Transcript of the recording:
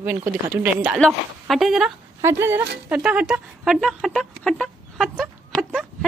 इनको दिखाती हूँ डंडा। लो हटे जरा, हटना जरा, हटा हटा हटना हटा हटा हटा हटा।